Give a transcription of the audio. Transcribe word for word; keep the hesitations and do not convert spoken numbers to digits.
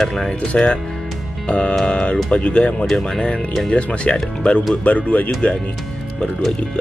Nah itu saya uh, lupa juga yang model mana, yang yang jelas masih ada, baru baru dua juga nih, baru dua juga.